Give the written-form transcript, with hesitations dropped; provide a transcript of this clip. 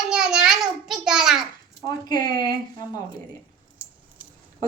ഞാൻ ഉപ്പിട്ടോളാം. ഓക്കേ, അമ്മ ഉള്ളി അരിയാം.